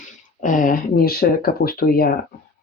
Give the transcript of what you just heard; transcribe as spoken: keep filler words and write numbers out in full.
Е, ніж капусту я.